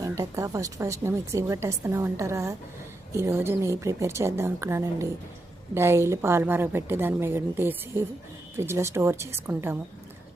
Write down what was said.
ఏంటక్క first first mixie కట్టేస్తున్నావు అంటారా? ఈరోజు నెయ్యి ప్రిపేర్ చేద్దాం అనుకున్నానండి. డైలీ పాలు మరగపెట్టి దాన్ని మిగడిని తీసి ఫ్రిడ్జ్లో స్టోర్ చేసుకుంటాము.